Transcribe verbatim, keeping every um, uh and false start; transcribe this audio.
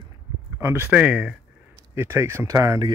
Understand, it takes some time to get.